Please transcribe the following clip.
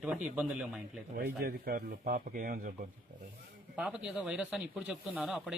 ఎటువంటి ఇబ్బందులు లేవు మా ఇంట్లో అయితే. వైద్య అధికారులు పాపకి ఏమని జబ్బు అని చెప్పారు? పాపకి ఏదో వైరస్ అని ఇప్పుడు చెప్తున్నారు. అప్పుడే.